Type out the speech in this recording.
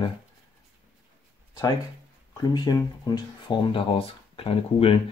Teigklümpchen und formen daraus kleine Kugeln.